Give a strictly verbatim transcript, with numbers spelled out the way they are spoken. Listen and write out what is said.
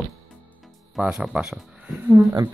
Paso a paso.